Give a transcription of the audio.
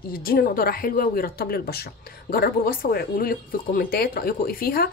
يديني نضاره حلوة ويرطب لي البشرة. جربوا الوصفة وقولوا لي في الكومنتات رأيكم إيه فيها.